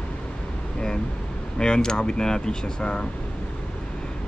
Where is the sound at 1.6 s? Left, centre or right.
Centre.